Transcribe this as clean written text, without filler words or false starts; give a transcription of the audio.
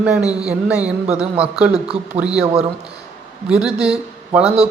பின்னணி என்ன என்பது மக்களுக்கு புரிய வரும். விருது வழங்க.